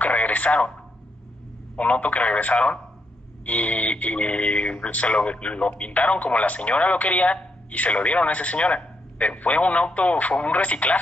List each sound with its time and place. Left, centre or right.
0.0 s radio: left
1.8 s speech: left